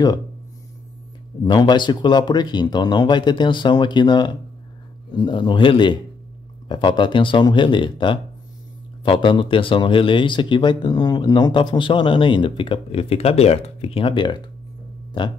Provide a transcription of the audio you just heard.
Ó, não vai circular por aqui, então não vai ter tensão aqui no relé. Vai faltar tensão no relé, tá? Faltando tensão no relé, isso aqui não tá funcionando ainda, fica aberto, fica em aberto, tá?